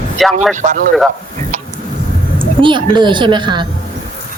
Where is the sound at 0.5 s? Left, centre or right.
Right.